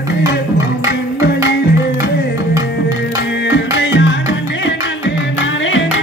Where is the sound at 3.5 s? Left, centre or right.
Left.